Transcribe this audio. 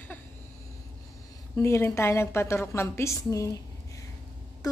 Hindi rin tayo nagpaturok ng pisngi.